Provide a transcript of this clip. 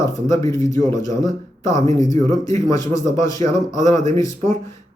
Zarfında bir video olacağını tahmin ediyorum. İlk maçımızla başlayalım. Adana Demirspor.